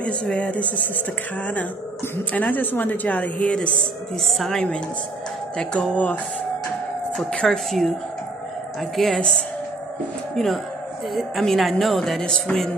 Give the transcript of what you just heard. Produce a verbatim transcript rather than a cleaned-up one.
Israel, this is Sister Connor, and I just wanted y'all to hear this, these sirens that go off for curfew. I guess, you know, I mean, I know that it's when